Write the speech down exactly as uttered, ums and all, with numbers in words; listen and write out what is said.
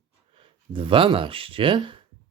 dwanaście.